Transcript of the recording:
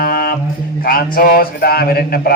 కాంసోస్మితా విరణ్య.